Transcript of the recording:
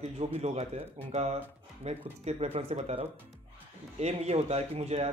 जो भी लोग आते हैं उनका मैं खुद के प्रेफरेंस से बता रहा हूँ, एम ये होता है कि मुझे यार।